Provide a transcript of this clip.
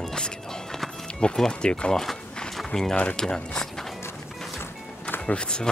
ですけど、僕はっていうかまあみんな歩きなんですけど、これ普通は。